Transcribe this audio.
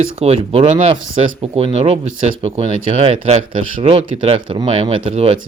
Оприскувач, борона, все спокійно робить, все спокійно тягає. Трактор широкий, трактор має 1,20 м.